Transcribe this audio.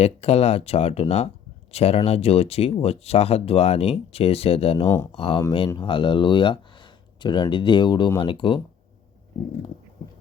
రెక్కల చాటున చరణజోచి ఉత్సాహధ్వాని చేసేదను. ఆమేన్, హల్లెలూయా. చూడండి, దేవుడు మనకు.